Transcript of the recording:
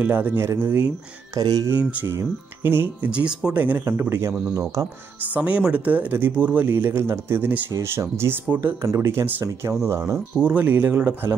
ഇല്ലാതെ ഞെരങ്ങുകയും കരയുകയും ചെയ്യും. ഇനി ജി സ്പോട്ട് എങ്ങനെ കണ്ടുപിടിക്കാമെന്ന് നോക്കാം. സമയമെടുത്ത് രതിപൂർവ്വ ലീലകൾ നടത്തിയതിന് ശേഷം ജി സ്പോട്ട് കണ്ടുപിടിക്കാൻ ശ്രമിക്കാവുന്നതാണ്. പൂർവ്വ ലീലകളുടെ ഫലം.